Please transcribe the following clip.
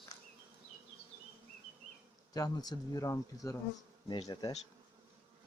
Тягнуться дві рамки зараз. Нижня теж?